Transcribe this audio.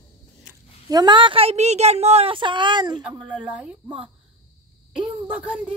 Yung mga kaibigan mo, nasaan? Ay, ang lalayo, ma. Eh, yung bagan.